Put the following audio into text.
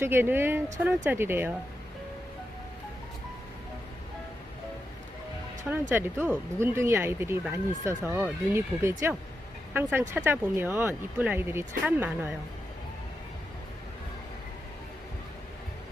쪽에는 1,000원짜리래요. 1,000원짜리도 묵은둥이 아이들이 많이 있어서 눈이 보배죠? 항상 찾아보면 이쁜 아이들이 참 많아요.